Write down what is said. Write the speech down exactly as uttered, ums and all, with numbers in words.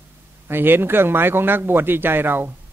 ให้เห็นเครื่องหมายของนักบวชที่ใจเรา